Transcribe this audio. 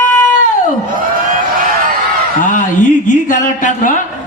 ಈಗ ಈಗ ಅಲರ್ಟ್ ಆದ್ರು.